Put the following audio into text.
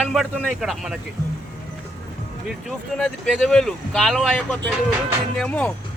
కనబడుతున్నాయి ఇక్కడ మనకి. మీరు చూస్తున్నది పెదవేలు కాలువ యొక్క పెదవులు. దీన్నేమో.